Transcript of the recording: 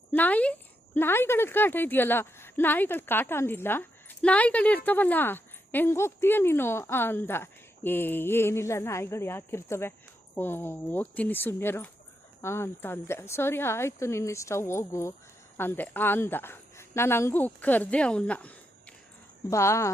ನಾಯಿಗಳ ಕಾಟ ಇದೆಯಲ್ಲ, ನಾಯಿಗಳ ಕಾಟ ಅಂದಿಲ್ಲ, ನಾಯಿಗಳಿರ್ತಾವಲ್ಲ, ಹೆಂಗೆ ಹೋಗ್ತೀಯ ನೀನು ಅಂದ. ಏ ಏನಿಲ್ಲ, ನಾಯಿಗಳು ಯಾಕಿರ್ತವೆ, ಹೋಗ್ತೀನಿ ಸುಮ್ಮನೆರೋ ಅಂತ ಅಂದೆ. ಸರಿ ಆಯಿತು, ನಿನ್ನಿಷ್ಟ ಹೋಗು ಅಂದೆ ಅಂದ. ನಾನು ಹಂಗೂ ಕರೆದೆ ಅವನ್ನ, ಬಾ.